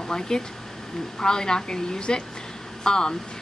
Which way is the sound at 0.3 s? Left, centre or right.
Left.